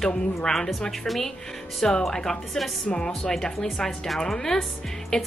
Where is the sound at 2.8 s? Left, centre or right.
Left.